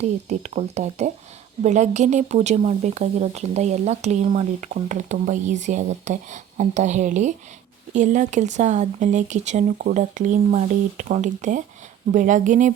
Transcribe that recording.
ಎತ್ತಿಟ್ಕೊಳ್ತಾ ಇದ್ದೆ. ಬೆಳಗ್ಗೆನೇ ಪೂಜೆ ಮಾಡಬೇಕಾಗಿರೋದ್ರಿಂದ ಎಲ್ಲ ಕ್ಲೀನ್ ಮಾಡಿ ಇಟ್ಕೊಂಡ್ರೆ ತುಂಬ ಈಸಿ ಆಗುತ್ತೆ ಅಂತ ಹೇಳಿ ಎಲ್ಲ ಕೆಲಸ ಆದಮೇಲೆ ಕಿಚನು ಕೂಡ ಕ್ಲೀನ್ ಮಾಡಿ ಇಟ್ಕೊಂಡಿದ್ದೆ. ಬೆಳಗ್ಗೆನೇ.